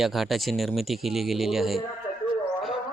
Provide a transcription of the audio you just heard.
या घाटाची निर्मिती केली गेलेली आहे.